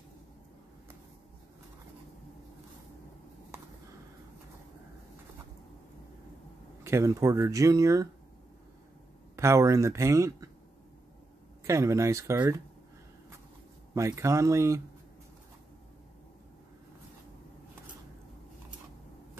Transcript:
Kevin Porter Jr., Power in the Paint. Kind of a nice card. Mike Conley.